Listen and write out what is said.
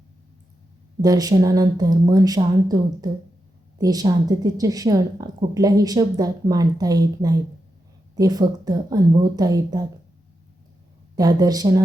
दर्शनानंतर मन शांत होतं. ते शांततेचे क्षण कुठल्याही शब्दात मांडता येत नाहीत, ते फक्त अनुभवता येतात. त्या दर्शना.